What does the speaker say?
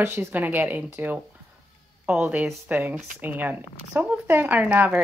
She's gonna get into all these things, and some of them are not very.